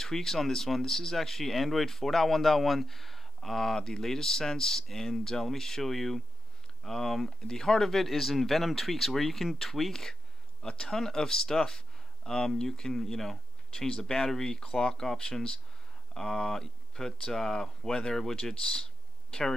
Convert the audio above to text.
Tweaks on this one. This is actually Android 4.1.1, the latest sense, and let me show you. The heart of it is in VenomTweaks, where you can tweak a ton of stuff. You can, you know, change the battery, clock options, put weather widgets,